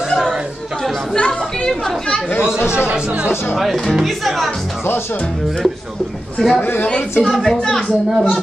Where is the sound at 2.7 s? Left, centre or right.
Right.